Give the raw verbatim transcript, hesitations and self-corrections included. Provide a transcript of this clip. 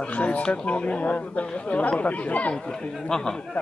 sześćset mówi, nie? Robota tysiąc pięćset. Aha.